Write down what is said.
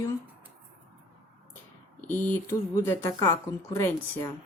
І тут буде така конкуренція.